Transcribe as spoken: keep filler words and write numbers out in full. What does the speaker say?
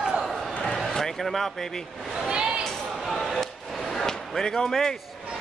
Cranking them out, baby. Way to go, Mace.